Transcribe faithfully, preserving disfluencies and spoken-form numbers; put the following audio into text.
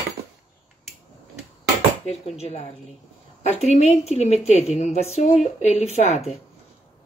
per congelarli, altrimenti li mettete in un vassoio e li fate.